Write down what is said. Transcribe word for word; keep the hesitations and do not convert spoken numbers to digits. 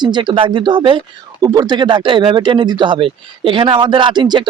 ইঞ্চি একটা দাগ দিতে হবে, উপর থেকে দাগটা এভাবে টেনে দিতে হবে। এখানে আমাদের আট ইঞ্চি একটা।